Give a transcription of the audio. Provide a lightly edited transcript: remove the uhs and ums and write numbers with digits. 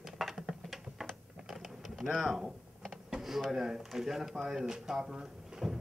Now, you identify the proper